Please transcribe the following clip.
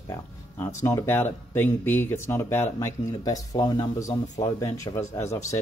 It's not about it being big. It's not about it making the best flow numbers on the FlowBench, as I've said.